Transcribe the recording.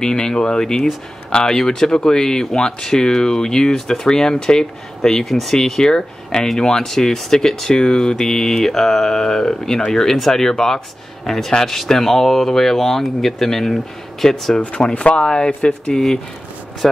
Beam angle LEDs. You would typically want to use the 3M tape that you can see here, and you want to stick it to the your inside of your box and attach them all the way along. You can get them in kits of 25, 50, etc.